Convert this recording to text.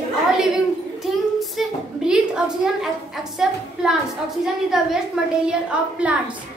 All living things breathe oxygen except plants. Oxygen is the waste material of plants.